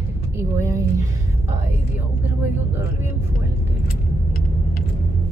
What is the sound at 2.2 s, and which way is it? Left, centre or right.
Speech, centre.